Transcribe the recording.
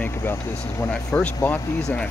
Think about this is when I first bought these and I